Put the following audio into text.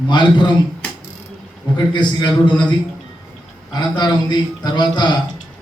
Malipuram ఒకటికే single road ఉన్నది, అనంతారం ఉంది. తర్వాత